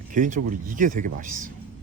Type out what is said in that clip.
개인적으로 이게 되게 맛있어.